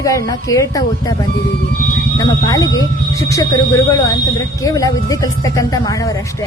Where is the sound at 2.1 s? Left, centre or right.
Centre.